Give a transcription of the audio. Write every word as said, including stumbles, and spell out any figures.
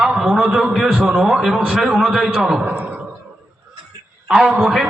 মনোযোগ দিয়ে শোনো এবং সেই অনুযায়ী চলো। আও মুহিব।